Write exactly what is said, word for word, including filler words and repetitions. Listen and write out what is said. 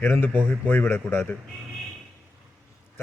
இறந்து போய் போய்விடக்கூடாது.